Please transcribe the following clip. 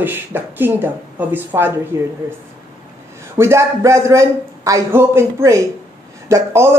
The kingdom of His Father here on earth. With that, brethren, I hope and pray that all